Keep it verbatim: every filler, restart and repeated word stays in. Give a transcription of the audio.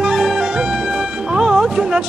Al günəş.